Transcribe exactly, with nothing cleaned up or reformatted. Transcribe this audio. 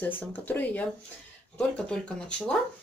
Процессом, который я только-только начала.